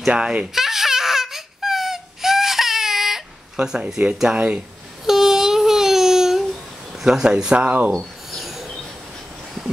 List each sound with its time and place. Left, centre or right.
0.1 s speech: centre
0.6 s baby cry: centre
3.5 s speech: centre
5.0 s a sound: centre
7.0 s speech: centre
8.3 s a sound: centre